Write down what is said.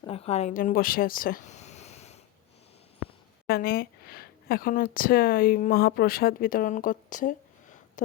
দেখো আরেকজন বসে আছে। এখানে এখন হচ্ছে ওই মহাপ্রসাদ বিতরণ করছে। তো।